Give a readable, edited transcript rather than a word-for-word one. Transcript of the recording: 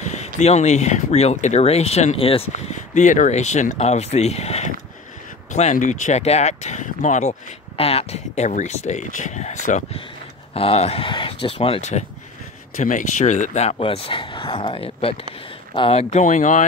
The only real iteration is the iteration of the Plan, Do, Check, Act model at every stage. So just wanted to make sure that that was it. But going on.